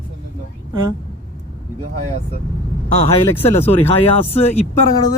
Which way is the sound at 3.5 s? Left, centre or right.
Left.